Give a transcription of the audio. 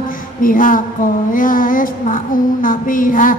Biha qala yasma'una fiha.